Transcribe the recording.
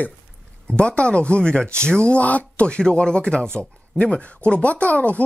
バターの風味がじゅわっと広がるわけなんですよ。でも、このバターの風